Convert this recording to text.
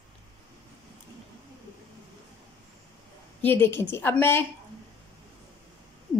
ये देखें जी, अब मैं